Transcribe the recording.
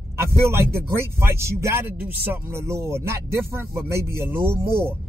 I feel like the great fights, you got to do something a little, not different, but maybe a little more.